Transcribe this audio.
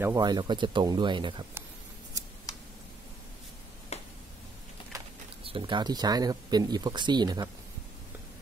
แล้ววอยเราก็จะตรงด้วยนะครับ ส่วนกาวที่ใช้นะครับเป็นอีพ็อกซี่นะครับ